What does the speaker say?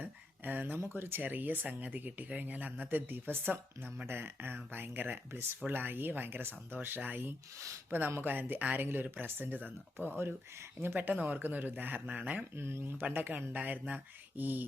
നമുക്കൊരു ചെറിയ സംഗതി കിട്ടിക്കഴിഞ്ഞാൽ അന്നത്തെ ദിവസം നമ്മുടെ ഭയങ്കര ബ്ലിസ്ഫുള്ളായി, ഭയങ്കര സന്തോഷമായി. ഇപ്പോൾ നമുക്ക് ആരെങ്കിലും ഒരു പ്രസൻറ്റ് തന്നു. ഇപ്പോൾ ഞാൻ പെട്ടെന്ന് ഓർക്കുന്ന ഒരു ഉദാഹരണമാണ്. പണ്ടൊക്കെ ഉണ്ടായിരുന്ന ഈ